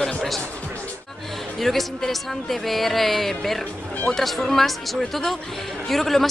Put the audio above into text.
La empresa. Yo creo que es interesante ver otras formas y sobre todo yo creo que lo más